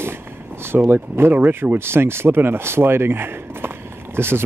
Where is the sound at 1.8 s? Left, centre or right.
Right.